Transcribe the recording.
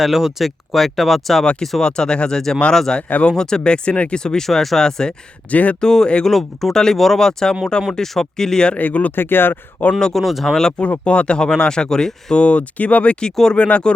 তাহলে হচ্ছে কয়েকটা বাচ্চা বা কিছু বাচ্চা দেখা যায় যে মারা যায় এবং হচ্ছে ভ্যাকসিনের কিছু বিষয় আশয় আছে। যেহেতু এগুলো টোটালি বড় বাচ্চা, মোটামুটি সব ক্লিয়ার, এগুলো থেকে আর অন্য কোনো ঝামেলা পোহাতে হবে না আশা করি। তো কিভাবে কি করবে না করবে।